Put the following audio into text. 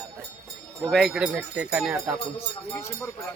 बघूया इकडे भेटते का नाही आता आपण.